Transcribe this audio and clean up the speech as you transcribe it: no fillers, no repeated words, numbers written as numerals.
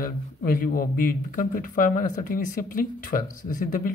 Value of b will become 25 minus 13 is simply 12. So this is the value.